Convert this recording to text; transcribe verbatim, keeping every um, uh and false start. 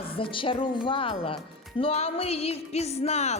Зачарувала, ну а ми її впізнали.